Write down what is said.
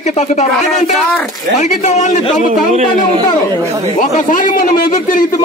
తగ్గుతారు. పరిగెత్తే వాళ్ళని తరుముతూనే ఉంటారు. ఒకసారి మనం ఎదురు తిరిగితే.